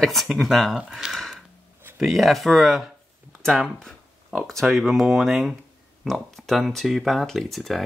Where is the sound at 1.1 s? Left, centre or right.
Centre.